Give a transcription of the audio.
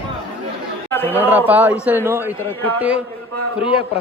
So ನೋಡ್ರಪ್ಪ, ಈ ಸರಿನೂ ಈ ಥರ ಕೊಟ್ಟು ಫ್ರೀಯಾಗಿ.